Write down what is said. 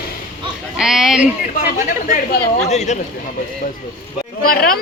And गरम.